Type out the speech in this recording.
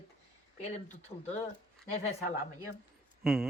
Belim tutuldu. Nefes alamıyorum. Hı.